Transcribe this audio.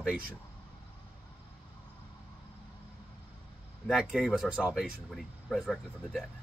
And that gave us our salvation when he resurrected from the dead.